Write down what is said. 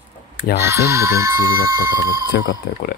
いやー、全部電池入りだったからめっちゃ良かったよ、これ。